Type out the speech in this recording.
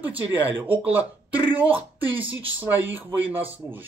Потеряли около 3000 своих военнослужащих.